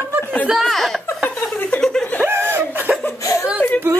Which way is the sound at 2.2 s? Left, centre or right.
Right.